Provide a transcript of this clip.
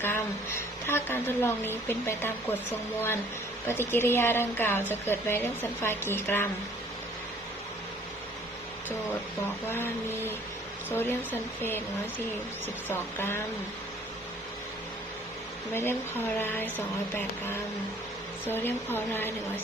กรัม ถ้าการทดลองนี้เป็นไปตามกฎทรงมวล ปฏิกิริยาดังกล่าวจะเกิดแบเรียมซัลไฟด์กี่กรัม โจทย์บอกว่ามีโซเดียมซัลเฟต 142 กรัม แบเรียมคลอไรด์ 208 กรัม โซเดียมคลอไรด์